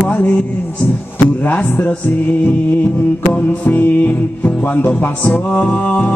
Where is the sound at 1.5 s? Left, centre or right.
Left.